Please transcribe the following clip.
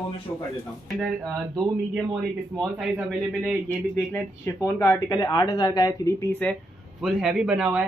वो मैं शो कर देता हूँ। अंदर दो मीडियम और एक small size available है। ये भी देख लें, शिफॉन का आर्टिकल है, 8000 का है, 3 पीस है, फुल हैवी बना हुआ है।